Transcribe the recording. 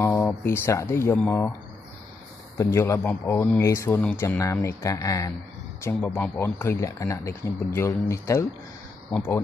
ពីស្រៈទៅយកមកពន្យល់ឲ្យបងប្អូនងាយស្រួលនឹងចំណាំនៃការអាន។ អញ្ចឹងបើបងប្អូនឃើញលក្ខណៈដែលខ្ញុំពន្យល់នេះទៅបងប្អូន។